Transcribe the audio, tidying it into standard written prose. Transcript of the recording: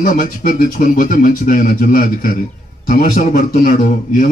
మంచి పేరు తెచ్చుకొని పోతే మంచిది. ఆయన జిల్లా అధికారి తమాషాలు పడుతున్నాడు.